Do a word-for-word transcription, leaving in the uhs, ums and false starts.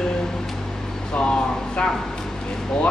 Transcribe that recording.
สองสามโพส.